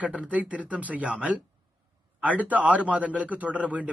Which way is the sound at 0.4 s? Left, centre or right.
Right.